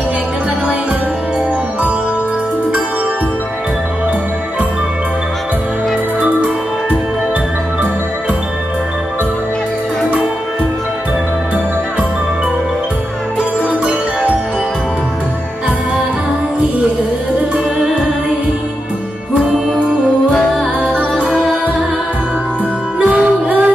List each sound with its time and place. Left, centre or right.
21.2 s music: centre
22.9 s music: right